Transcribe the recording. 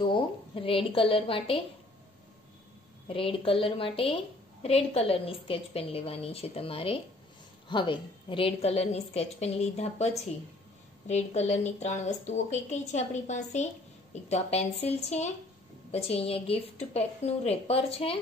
તો red colour માટે red કલરની સ્કેચ પેન લેવાની છે તમારે. હવે રેડ કલરની સ્કેચ પેન લીધા પછી રેડ કલરની ત્રણ વસ્તુઓ કઈ કઈ છે આપણી પાસે? એક તો આ પેન્સિલ છે, પછી અહીંયા ગિફ્ટ પેકનું રેપર છે.